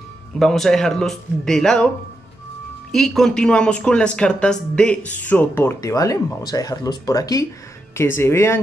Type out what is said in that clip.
Vamos a dejarlos de lado y continuamos con las cartas de soporte, ¿vale? Vamos a dejarlos por aquí, que se vean.